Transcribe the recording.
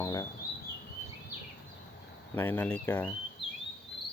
แล้ว ในนาฬิกา